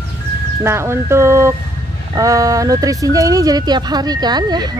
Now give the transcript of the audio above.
Nah, untuk nutrisinya ini jadi tiap hari kan ya?